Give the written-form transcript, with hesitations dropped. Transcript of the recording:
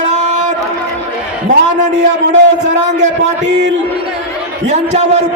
माननीय मनोज जरांगे पाटील यांच्यावर.